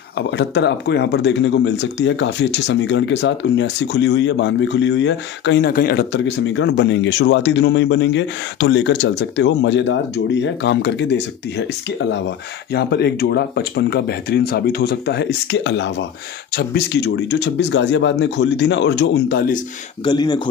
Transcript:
अब 78 आपको यहाँ पर देखने को मिल सकती है काफ़ी अच्छे समीकरण के साथ। 79 खुली हुई है, 92 खुली हुई है, कहीं ना कहीं 78 के समीकरण बनेंगे, शुरुआती दिनों में ही बनेंगे, तो लेकर चल सकते हो। मज़ेदार जोड़ी है, काम करके दे सकती है। इसके अलावा यहाँ पर एक जोड़ा 55 का बेहतरीन साबित हो सकता है। इसके अलावा 26 की जोड़ी, जो 26 गाजियाबाद ने खोली थी ना, और जो 39 गली ने खोली।